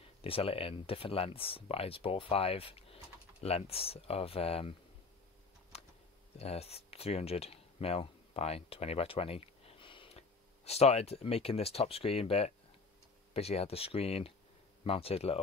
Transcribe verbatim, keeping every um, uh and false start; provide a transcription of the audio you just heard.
They sell it in different lengths, but I just bought five lengths of um, uh, three hundred mil by twenty by twenty. Started making this top screen bit. Basically had the screen mounted little.